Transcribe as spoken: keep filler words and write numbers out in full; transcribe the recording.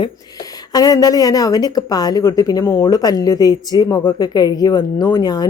അങ്ങനെ എന്തായാലും ഞാൻ അവനൊക്കെ പാല് കൊടുത്ത്, പിന്നെ മോള് പല്ല് തേച്ച് മുഖമൊക്കെ കഴുകി വന്നു. ഞാൻ.